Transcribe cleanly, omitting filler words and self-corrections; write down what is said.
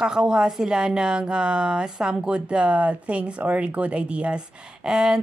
Kakakuha sila ng some good things or good ideas. And